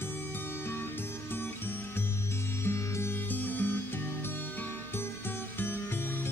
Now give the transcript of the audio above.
(no speech)